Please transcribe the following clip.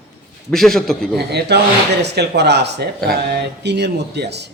বিশেষত্ব কি গরুটা? এটাও আমাদের স্কেল করা আছে, প্রায় 3-এর মধ্যে আছে।